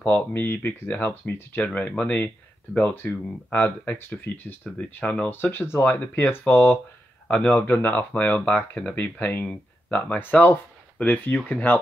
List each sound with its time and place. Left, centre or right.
0.0 s speech: left